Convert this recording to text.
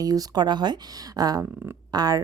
Use করা হয়। আর।